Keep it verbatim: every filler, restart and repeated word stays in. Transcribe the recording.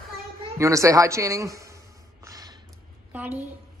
You wanna say hi, Channing? Daddy.